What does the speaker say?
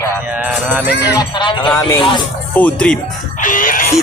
Yan, ang aming food trip.